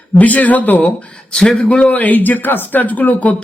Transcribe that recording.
বিশেষত ছেদগুলো এই যে কাজ টাজগুলো করতে।